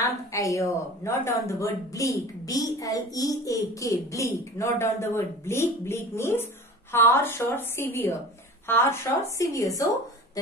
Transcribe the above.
Air. Note down the word bleak. B-L-E-A-K. Bleak. Note down the word bleak. Bleak means harsh or severe. Harsh or severe. So, the